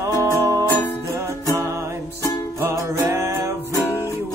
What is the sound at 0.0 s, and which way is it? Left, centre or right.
Music, right.